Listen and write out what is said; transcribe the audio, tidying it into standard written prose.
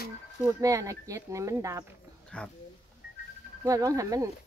สูตรแม่นะ 7 นี่มันดับ ครับ งวดว่างหันมัน